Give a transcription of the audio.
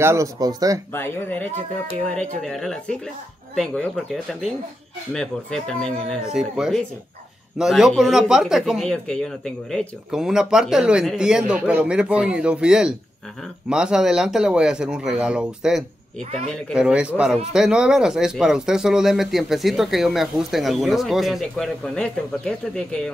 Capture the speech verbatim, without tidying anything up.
Regalos para usted. Va, yo derecho, creo que yo derecho de agarrar la sigla tengo yo, porque yo también me esforcé también en ese Sí, pues. sacrificio. Va, No, yo por una parte, como ellos que yo no tengo derecho. Como una parte lo entiendo, pero mire, pues, sí. Don Fidel, Ajá. Más adelante le voy a hacer un regalo a usted. Y también le pero es para usted, no de veras, es sí. para usted, solo deme tiempecito sí. que yo me ajuste en algunas cosas. yo Estoy de acuerdo con esto, porque esto tiene que